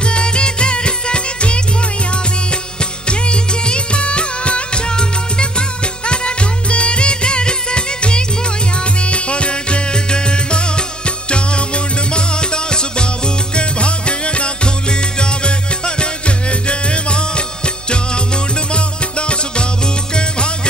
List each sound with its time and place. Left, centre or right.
0.0 s music: left
3.1 s music of bollywood: left
9.0 s music: left